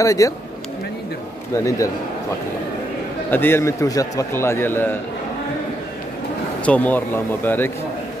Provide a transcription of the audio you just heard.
يدير 80 درهم. 80 درهم تبارك الله. هذه هي المنتوجات تبارك الله ديال التمور، اللهم بارك.